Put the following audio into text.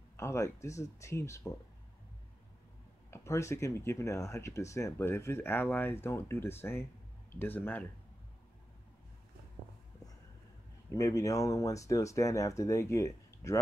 I was like, this is a team sport. A person can be giving it 100%, but if his allies don't do the same, it doesn't matter. You may be the only one still standing after they get dropped.